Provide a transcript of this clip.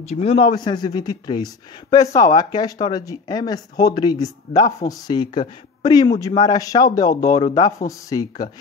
De 1923. Pessoal, aqui é a história de Emerson Rodrigues da Fonseca, primo de Marechal Deodoro da Fonseca.